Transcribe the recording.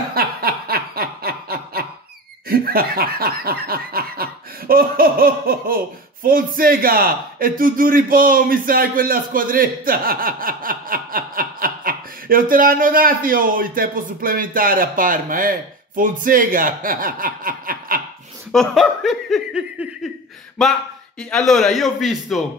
Oh, Fonseca, e tu duri po', mi sai, quella squadretta. E non te l'hanno dati, oh, il tempo supplementare a Parma, eh? Fonseca. Ma allora io ho visto.